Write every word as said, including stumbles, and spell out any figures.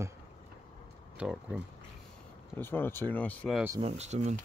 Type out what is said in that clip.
Dark room. There's one or two nice flowers amongst them, and